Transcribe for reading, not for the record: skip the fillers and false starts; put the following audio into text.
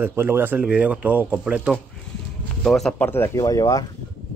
Después le voy a hacer el video todo completo. Toda esta parte de aquí va a llevar.